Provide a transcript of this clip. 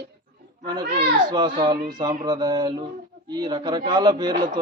మనకు విశ్వాసాలు, సాంప్రదాయాలు ఈ రకరకాల పేర్లతో.